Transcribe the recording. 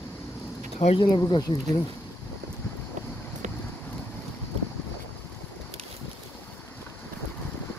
Ta gələ bu qəşəng.